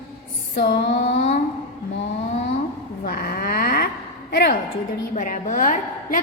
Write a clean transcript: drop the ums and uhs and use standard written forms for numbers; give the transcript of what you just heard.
સ મ વા ર, જોડણી બરાબર.